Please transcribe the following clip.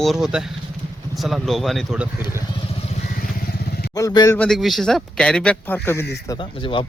Bore होत आहे, चला लोभाने थोडं फिरूया. डबल बेल्टमध्ये एक विशेष आहे, कॅरी बॅग फार कमी दिसतात हा. म्हणजे.